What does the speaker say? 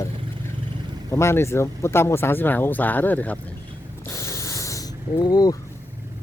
ประมาณนี้สิบ่ต่ำกว่า35องศาเด้อครับเนี่ย โอ้